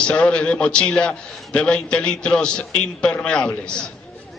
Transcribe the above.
De mochila de 20 litros impermeables.